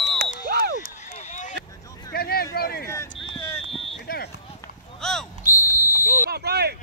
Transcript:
Woo! Get him, Brody. Right there. Go. Come on, Brian.